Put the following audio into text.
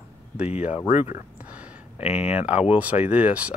the Ruger. And I will say this,